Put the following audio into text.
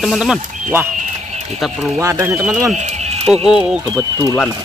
Teman-teman, wah, kita perlu wadah nih teman-teman. Oh, kebetulan.